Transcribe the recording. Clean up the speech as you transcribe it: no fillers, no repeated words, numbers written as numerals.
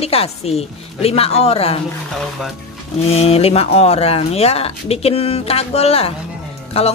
Dikasih 5 orang. 5 orang ya bikin kagol lah. Kalau.